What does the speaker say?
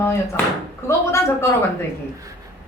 원이었잖아. 그거보단 저가로 만들기.